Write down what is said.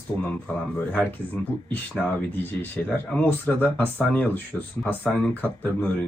Olmamı falan böyle. Herkesin bu iş ne abi diyeceği şeyler. Ama o sırada hastaneye alışıyorsun. Hastanenin katlarını öğreniyorsun.